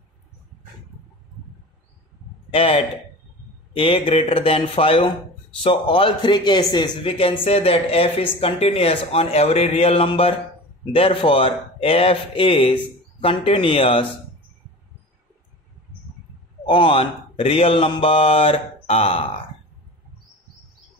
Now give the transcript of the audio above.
At a greater than 5. So all three cases we can say that f is continuous on every real number. Therefore, f is continuous on real number r.